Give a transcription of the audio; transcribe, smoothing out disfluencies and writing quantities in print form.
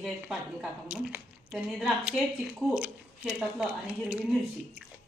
आहेत पाटील काका म्हणून, त्यांनी द्राक्षे, चिक्कू शेतातलं आणि हिरवी मिरची.